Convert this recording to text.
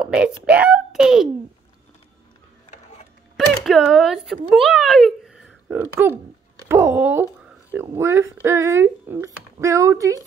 It's melting. Because my ball with a melting.